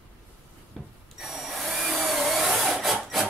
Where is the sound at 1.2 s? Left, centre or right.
Centre.